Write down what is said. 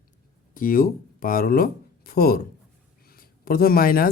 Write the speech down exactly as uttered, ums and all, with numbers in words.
Q power হলো four. প্রথমে minus.